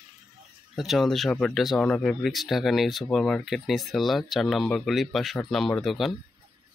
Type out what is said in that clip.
হচ্ছে আমাদের shop address Arna fabrics, Dhaka new super market, নিচতলা, 4 নম্বর গলি, 508 নম্বর দোকান।